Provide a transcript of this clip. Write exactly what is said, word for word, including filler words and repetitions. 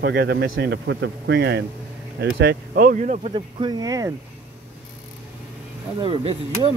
Forget the missing to put the queen in. And you say, oh, you not put the queen in. I never missed it. You're.